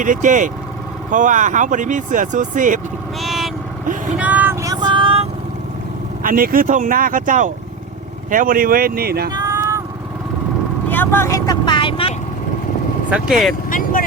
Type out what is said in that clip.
เด้อเจ้ เพราะว่าเฮาบ่ได้มีเสื้อชูชีพ แม่น พี่น้องเหลียวเบิ่ง อันนี้คือท่งนาเขาเจ้า แถวบริเวณนี่นะ พี่น้อง เหลียวเบิ่งเห็นแต่ปลายไม้ สังเกต มันบ่ได